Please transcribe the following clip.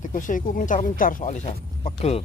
Tikusnya iku mencar-mencar soalnya, pegel.